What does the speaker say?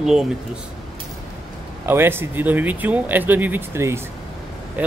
Quilômetros. A S de 2021, S 2023. É.